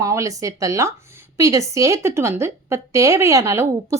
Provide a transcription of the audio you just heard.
மாவில் சேர்த்தெல்லாம். இப்போ இதை சேர்த்துட்டு வந்து இப்போ தேவையான அளவு உப்பு.